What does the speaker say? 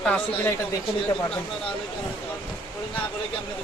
আছে কিনা এটা দেখে নিতে পারবেন।